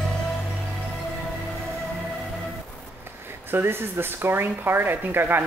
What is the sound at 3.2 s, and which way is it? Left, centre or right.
Speech, right.